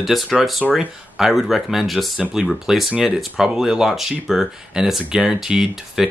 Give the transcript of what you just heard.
The disk drive, sorry, I would recommend just simply replacing it. It's probably a lot cheaper and it's a guaranteed to fix.